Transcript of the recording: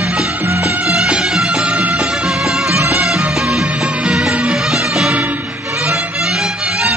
(no speech)